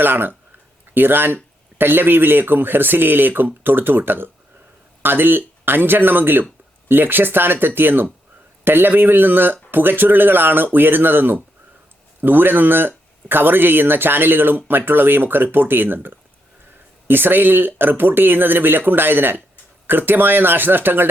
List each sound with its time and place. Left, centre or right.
0.0 s speech: right